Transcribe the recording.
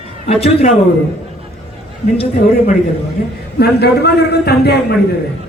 ಅಚ್ಯುತ್ ರಾವ್ ಅವರು ನಿಮ್ಮ ಜೊತೆ ಅವರೇ ಮಾಡಿದ್ದಾರೆ. ನಾನು ದೊಡ್ಡ ಮಗನಿಗೂ ತಂದೆಯಾಗಿ ಮಾಡಿದ್ದಾರೆ.